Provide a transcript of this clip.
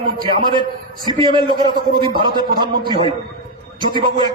আমাদের সিপিএম এর লোকেরা তো কোনোদিন ভারতের প্রধানমন্ত্রী হয়নি। জ্যোতিবাবু।